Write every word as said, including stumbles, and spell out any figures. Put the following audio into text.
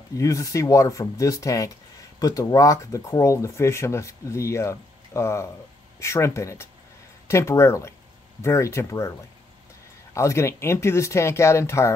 Use the seawater from this tank, put the rock, the coral, the fish, and the, the uh, uh, shrimp in it temporarily, very temporarily. I was gonna empty this tank out entirely.